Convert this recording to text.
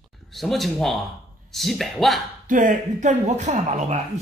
什么情况啊？几百万？对，你赶紧给我看看吧，老板。